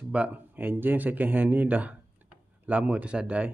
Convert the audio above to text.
Sebab enjin second hand ni dah lama tersadai.